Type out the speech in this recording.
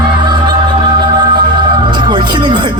자꾸 왜 키는 거야?